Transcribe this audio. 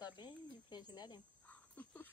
Tá bem de frente, né, Lê?